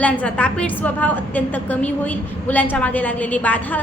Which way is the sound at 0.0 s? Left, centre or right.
Centre.